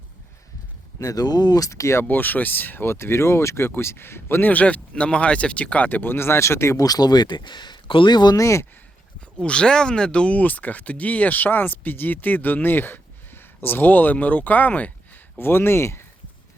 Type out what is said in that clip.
Недоустки або щось, от вірьовочку якусь, вони вже намагаються втікати, бо вони знають, що ти їх будеш ловити. Коли вони вже в недоустках, тоді є шанс підійти до них з голими руками. Вони